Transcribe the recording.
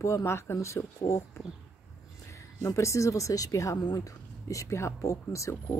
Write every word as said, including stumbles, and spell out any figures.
Boa marca no seu corpo. Não precisa você espirrar muito, espirrar pouco no seu corpo.